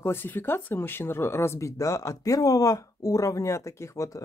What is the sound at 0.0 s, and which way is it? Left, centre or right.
Speech, left.